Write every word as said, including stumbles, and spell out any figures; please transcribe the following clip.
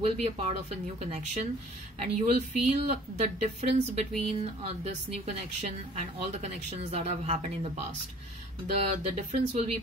Will be a part of a new connection, and you will feel the difference between uh, this new connection and all the connections that have happened in the past. The, the difference will be